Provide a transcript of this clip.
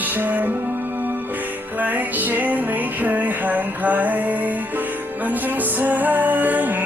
ฉัน ใกล้ชิดไม่เคยห่างไกล มันช่างแสน